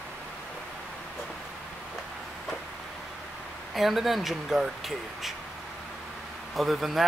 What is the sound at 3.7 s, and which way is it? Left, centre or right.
Speech, centre.